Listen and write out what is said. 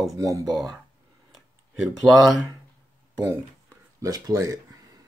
of 1 bar. Hit apply, boom. Let's play it.